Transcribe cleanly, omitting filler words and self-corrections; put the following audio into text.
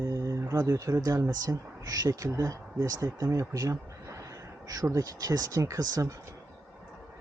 Radyatörü delmesin. Şu şekilde destekleme yapacağım. Şuradaki keskin kısım.